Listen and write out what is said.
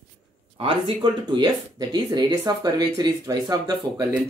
R is equal to 2f, that is radius of curvature is twice of the focal length.